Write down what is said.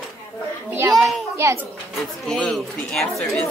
Yeah, it's blue. The answer is